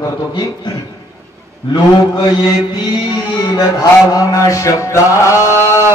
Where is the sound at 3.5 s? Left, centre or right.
Left.